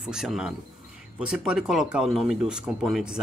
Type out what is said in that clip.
Funcionando. Você pode colocar o nome dos componentes.